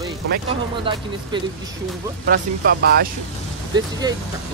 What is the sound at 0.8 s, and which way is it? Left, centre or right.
Speech, centre.